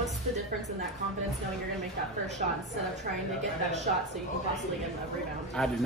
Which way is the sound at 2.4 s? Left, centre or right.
Right.